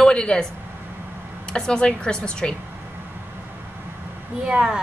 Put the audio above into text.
What it is. It smells like a Christmas tree. Yeah.